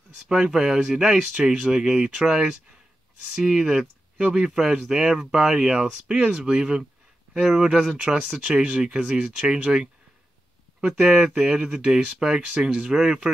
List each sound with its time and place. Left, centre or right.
0.3 s speech: centre
5.8 s speech: right